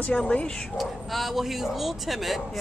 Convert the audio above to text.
Is he on leash? Well, he was a little timid.